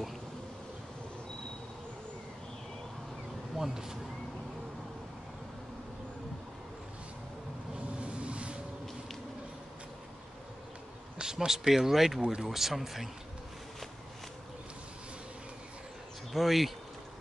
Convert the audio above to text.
Wonderful. This must be a redwood or something. It's a very